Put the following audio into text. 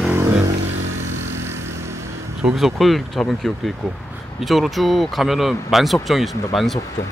네. 저기서 콜 잡은 기억도 있고, 이쪽으로 쭉 가면은 만석정이 있습니다. 만석정.